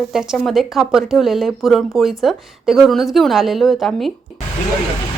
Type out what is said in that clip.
त्याच्यामध्ये खापर ठेवलेलं आहे पुरणपोळीचं, ते घरूनच घेऊन आलेलो आहेत आम्ही.